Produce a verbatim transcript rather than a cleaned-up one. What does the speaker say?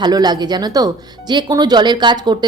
ভালো লাগে জানো তো, যে কোনো জলের কাজ করতে।